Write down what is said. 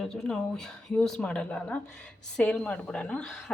ನಾವು ಯೂಸ್ ಮಾಡಲ್ಲ ಅಲ್ಲ, ಸೇಲ್ ಮಾಡಿಬಿಡೋಣ.